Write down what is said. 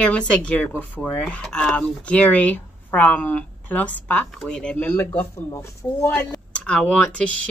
Here, I said Gary before. Gary from Pluspak. Wait, let me go for my phone. I want to